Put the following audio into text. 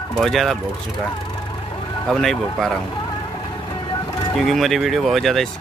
बहुत ज़्यादा भोग चुका, अब नहीं भोग पा रहा हूँ क्योंकि मेरी वीडियो बहुत ज़्यादा।